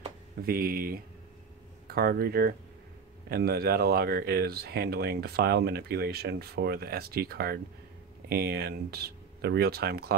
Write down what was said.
The card reader and the datalogger is handling the file manipulation for the SD card, and the real-time clock.